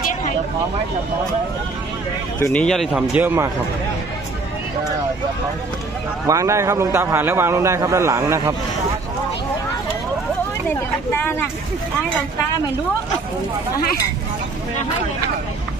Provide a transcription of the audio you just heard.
จุดนี้ญาติธรรมเยอะมากครับ วางได้ครับหลวงตาผ่านแล้ววางลงได้ครับด้านหลังนะครับ หลวงตาน่ะไอ้หลวงตาไม่รู้